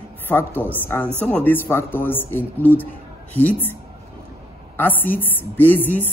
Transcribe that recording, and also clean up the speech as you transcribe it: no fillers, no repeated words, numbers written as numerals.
Factors, and some of these factors include heat, acids, bases.